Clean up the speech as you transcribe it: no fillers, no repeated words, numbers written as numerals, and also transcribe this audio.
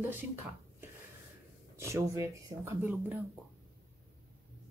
Da Shinka. Deixa eu ver aqui se é um cabelo branco.